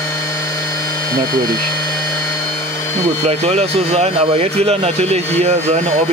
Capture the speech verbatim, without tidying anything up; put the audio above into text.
Merkwürdig. Na gut, vielleicht soll das so sein, aber jetzt will er natürlich hier seine